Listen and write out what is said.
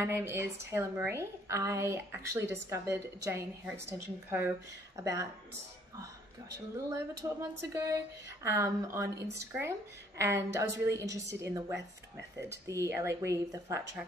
My name is Taylor Marie. I actually discovered Jane Hair Extension Co. about, oh gosh, a little over 12 months ago on Instagram, and I was really interested in the weft method, the LA weave, the flat track.